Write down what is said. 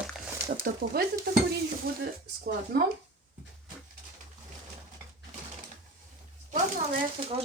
Тобто побити таку річ буде складно. Складно, але, як то кажуть,